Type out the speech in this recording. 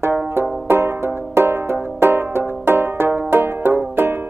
(no speech)